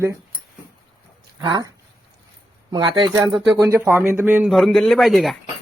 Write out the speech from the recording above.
हा, मग आता याच्यानंतर ते कोणते फॉर्म येईन तर मी भरून दिले पाहिजे का?